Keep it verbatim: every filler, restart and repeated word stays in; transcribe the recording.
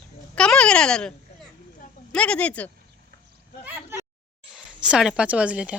का माघारी आला र? नाही का जायचं? साडेपाच वाजले त्या.